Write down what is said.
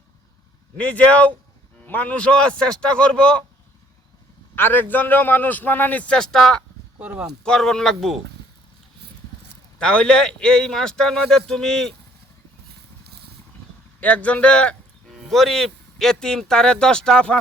নিজেও মানুষ হওয়ার চেষ্টা করব, আরেকজনেরও মানুষ বানানির চেষ্টা করবাম। করবন লাগবো। তাহলে এই মাসটার মধ্যে তুমি একজনে গরিব এতিম তারে 10টা।